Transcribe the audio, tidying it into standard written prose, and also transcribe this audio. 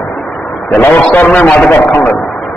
ఎలా వస్తారనే మాటకు అర్థం లేదు.